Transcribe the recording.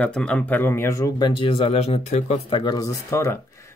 Na tym amperomierzu będzie zależny tylko od tego rezystora.